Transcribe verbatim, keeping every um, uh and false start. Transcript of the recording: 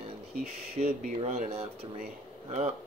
And he should be running after me. Oh,